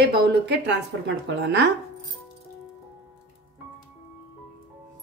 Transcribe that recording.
ಬೌಲಕ್ಕೆ transfer ಮಾಡ್ಕೊಳ್ಳೋಣ.